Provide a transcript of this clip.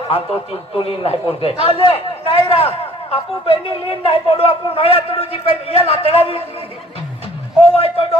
आणि तो ती लीन नाही पडते. चाले, नाही रा. आपू बेनी लीन नाही पडू, आपू नया तुडूजी पेन ये लातडा. ओ वाय तो.